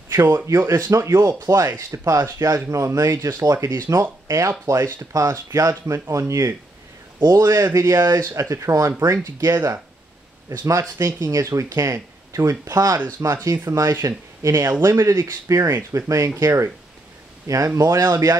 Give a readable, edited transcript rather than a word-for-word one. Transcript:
It's not your place to pass judgment on me, just like it is not our place to pass judgment on you. All of our videos are to try and bring together as much thinking as we can, to impart as much information in our limited experience with me and Kerry. You know, it might only be